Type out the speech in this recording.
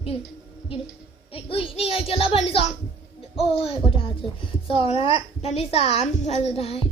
อยู่ไหนอยู่ไหนเอ้ยนี่ไงเจอแล้วแผ่นที่สองโอ้ยก็จะหาเจอสองนะฮะแผ่นที่สามแผ่นสุดท้าย